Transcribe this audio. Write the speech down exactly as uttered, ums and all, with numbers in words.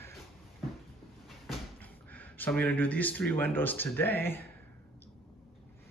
So I'm gonna do these three windows today.